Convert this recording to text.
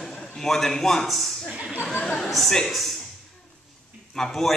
More than once. 6. My boy.